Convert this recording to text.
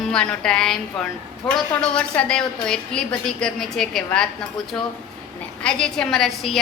જમવાનો ટાઈમ પણ થોડો થોડો વરસાદ આવ્યો તો એટલી બધી ગરમી છે કે વાત ન પૂછો. અને આજે છે અમારા.